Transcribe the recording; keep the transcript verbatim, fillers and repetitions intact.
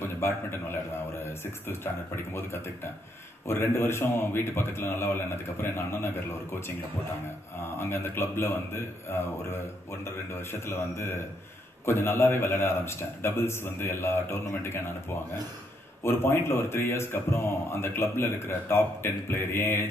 கொஞ்சம் பேட்மிண்டன் விளையாடுவேன். ஒரு சிக்ஸ்த்து ஸ்டாண்டர்ட் படிக்கும்போது கற்றுக்கிட்டேன். ஒரு ரெண்டு வருஷம் வீட்டு பக்கத்தில் நல்லா விளையாடினதுக்கப்புறம் என்ன அண்ணா நகரில் ஒரு கோச்சிங்கில் போட்டாங்க. அங்கே அந்த கிளப்பில் வந்து ஒரு ஒன்றரை ரெண்டு வருஷத்தில் வந்து கொஞ்சம் நல்லாவே விளையாட ஆரம்பிச்சிட்டேன். டபுள்ஸ் வந்து எல்லா டோர்னமெண்ட்டுக்கும் என்ன அனுப்புவாங்க. ஒரு பாயிண்டில் ஒரு த்ரீ இயர்ஸ்க்கு அப்புறம் அந்த கிளப்பில் இருக்கிற top ten player என்.